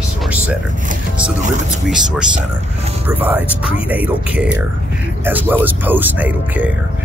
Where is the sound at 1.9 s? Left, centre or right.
Centre.